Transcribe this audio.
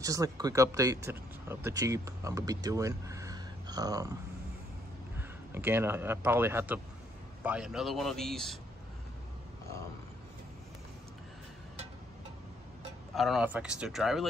Just like a quick update of the Jeep I'm gonna be doing. Again, I probably have to buy another one of these. I don't know if I can still drive it.